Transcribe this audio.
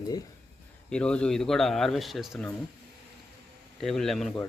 ఈరోజు ఇది కూడా హార్వెస్ట్ చేస్తున్నాము, టేబుల్ లెమన్ కూడా.